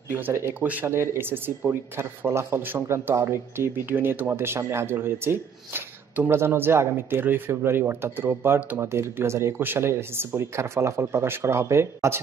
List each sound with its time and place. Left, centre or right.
0.1 s speech: right
0.6 s speech: right